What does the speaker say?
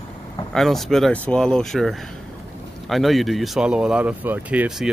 I don't spit, I swallow, sure. I know you do. You swallow a lot of KFC.